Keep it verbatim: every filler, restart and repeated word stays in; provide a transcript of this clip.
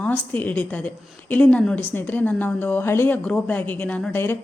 ಜಾಸ್ತಿ ಹಿಡಿತದೆ. ಇಲ್ಲಿ ನಾನು ನೋಡಿ ಸ್ನೇಹಿತರೆ, ನನ್ನ ಒಂದು ಹಳೆಯ ಗ್ರೋ ಬ್ಯಾಗಿಗೆ ನಾನು ಡೈರೆಕ್ಟ್.